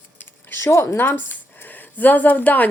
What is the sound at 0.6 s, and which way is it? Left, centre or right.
Speech, left.